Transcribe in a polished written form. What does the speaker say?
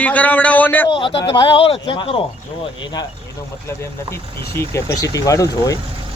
કરાવડાવો ને. અત્યારે તમે આયા હો ને, ચેક કરો. જો, એનો મતલબ એમ નથી, ટીસી કેપેસિટી વાળું જ હોય.